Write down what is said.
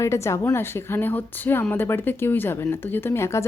বাড়িটা যাবো না সেখানে হচ্ছে আমাদের বাড়িতে কেউই যাবে না। তো যেহেতু আমি একা।